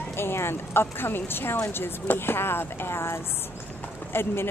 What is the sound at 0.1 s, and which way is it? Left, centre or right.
Speech, left.